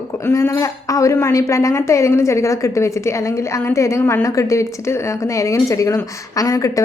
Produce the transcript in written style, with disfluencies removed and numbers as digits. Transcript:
നമ്മൾ ആ ഒരു മണി പ്ലാന്റ് അങ്ങനത്തെ ഏതെങ്കിലും ചെടികളൊക്കെ ഇട്ട് വെച്ചിട്ട്, അല്ലെങ്കിൽ അങ്ങനത്തെ ഏതെങ്കിലും മണ്ണൊക്കെ ഇട്ട് വെച്ചിട്ട് നോക്കുന്ന ഏതെങ്കിലും ചെടികളും അങ്ങനെയൊക്കെ ഇട്ട്.